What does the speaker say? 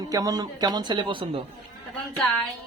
কেমন কেমন ছেলে পছন্দ? এখন চাই।